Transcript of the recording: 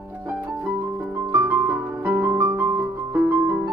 (no speech)